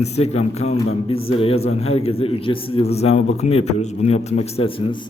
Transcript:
Instagram kanalından bizlere yazan herkese ücretsiz yıldızname bakımı yapıyoruz. Bunu yaptırmak isterseniz.